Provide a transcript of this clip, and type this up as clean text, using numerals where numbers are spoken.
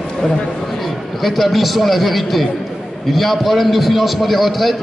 Voilà. Rétablissons la vérité. Il y a un problème de financement des retraites.